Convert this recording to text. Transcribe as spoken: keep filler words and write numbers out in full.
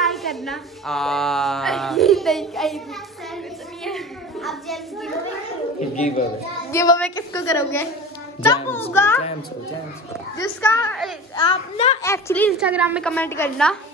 करना। आ नहीं, कुछ नहीं है। आप James give away give away. Give away किसको करोगे? तब होगा जेम्स को, जेम्स को। जिसका आप ना एक्चुअली इंस्टाग्राम में कमेंट करना।